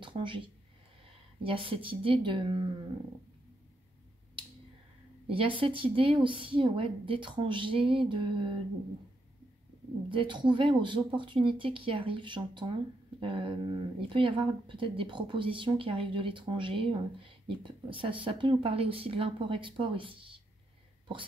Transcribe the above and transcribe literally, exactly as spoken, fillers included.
L'étranger. Il y a cette idée de... Il y a cette idée aussi, ouais, d'étranger, de, d'être ouvert aux opportunités qui arrivent, j'entends. Euh, il peut y avoir peut-être des propositions qui arrivent de l'étranger. Euh, il peut, ça, ça peut nous parler aussi de l'import-export ici. Pour